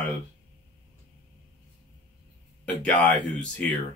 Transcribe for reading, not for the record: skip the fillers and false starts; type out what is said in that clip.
Of a guy who's here.